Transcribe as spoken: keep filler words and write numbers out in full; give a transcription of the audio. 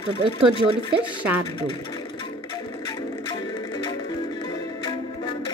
Eu tô de olho fechado.